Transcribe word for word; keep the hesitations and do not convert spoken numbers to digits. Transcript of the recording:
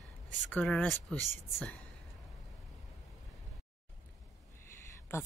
Скоро распустится.